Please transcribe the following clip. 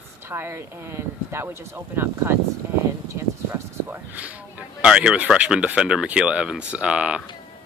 Tired, and that would just open up cuts and chances for us to score. All right, here with freshman defender Michaela Evans.